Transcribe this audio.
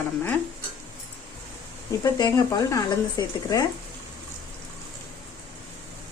நம்ம இப்போ தேங்காய் பால் நான் அளந்து சேர்த்துக்கிறேன்.